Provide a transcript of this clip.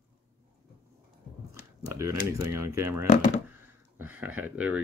Not doing anything on camera, am I? All right, there we